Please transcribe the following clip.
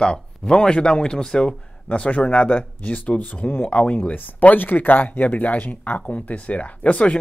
Vão ajudar muito na sua jornada de estudos rumo ao inglês. Pode clicar e a brilhagem acontecerá. Eu sou o Junior.